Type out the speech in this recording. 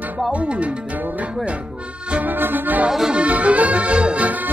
Baúl de los recuerdos. Baúl de los recuerdos.